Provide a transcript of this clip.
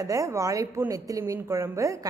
வாழைப்பூ நெத்திலி மீன் குழம்பு.